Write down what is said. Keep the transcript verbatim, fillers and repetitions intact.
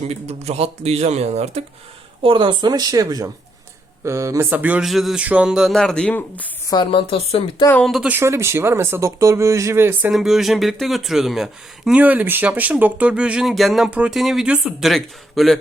Bir rahatlayacağım yani artık. Oradan sonra şey yapacağım. Ee, mesela biyolojide de şu anda neredeyim? Fermentasyon bitti. Ha, onda da şöyle bir şey var. Mesela doktor biyoloji ve senin biyolojini birlikte götürüyordum ya. Niye öyle bir şey yapmışım? Doktor biyolojinin genden proteini videosu direkt böyle.